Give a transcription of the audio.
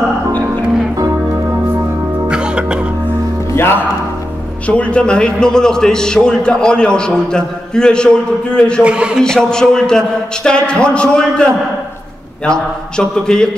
Ja, Schulden, man hat nur noch das, Schulden, alle haben Schulden. Du hast Schulden, du hast Schulden, ich hab Schulden, die Städte haben Schulden. Ja, ich hab da gehört,